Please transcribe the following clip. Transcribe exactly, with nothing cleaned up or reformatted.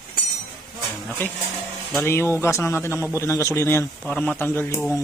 Ayan, okay. Bali, hugasan lang natin ng mabuti ng gasolina yan para matanggal yung